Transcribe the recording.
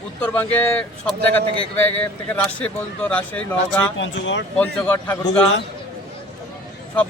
উত্তরবঙ্গে সব জায়গা থেকে, থেকে রাজশাহী পর্যন্ত, রাজশাহী, নওগাঁ, পঞ্চগড়, ঠাকুরগাঁ, সব।